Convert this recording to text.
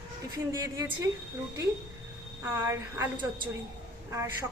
Tiffin দিয়ে দিয়েছি রুটি আর আলু চচ্চড়ি। আর।